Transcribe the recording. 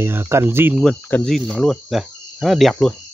Cần zin luôn, cần zin nó luôn. Đây, rất là đẹp luôn.